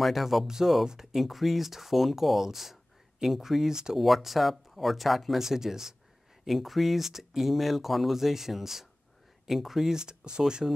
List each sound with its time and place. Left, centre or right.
0.0 s speech: centre
3.9 s speech: centre
9.9 s speech: centre